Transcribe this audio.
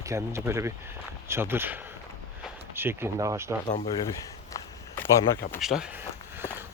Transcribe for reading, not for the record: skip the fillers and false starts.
Kendince böyle bir çadır şeklinde ağaçlardan böyle bir barınak yapmışlar.